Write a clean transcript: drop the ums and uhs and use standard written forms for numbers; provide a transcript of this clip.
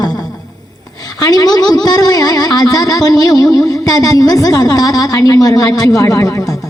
आणि मग उतारवयात आजारपण येऊन त्या दिवस काढतात आणि मरणाची वाट बघतात.